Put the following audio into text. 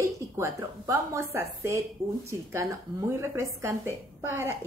24 vamos a hacer un chilcano muy refrescante para